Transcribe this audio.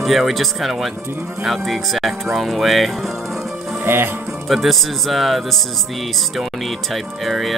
Yeah, we just kind of went out the exact wrong way. But this is the stony type area.